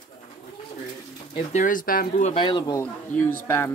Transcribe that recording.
If there is bamboo available, use bamboo.